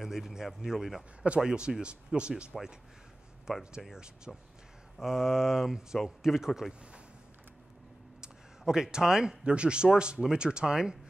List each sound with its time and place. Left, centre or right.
0.0 s speech: centre
1.4 s speech: centre
3.5 s speech: centre
5.0 s speech: centre
8.2 s a sound: centre
9.4 s speech: right